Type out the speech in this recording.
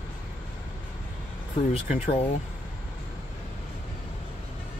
Cruise control.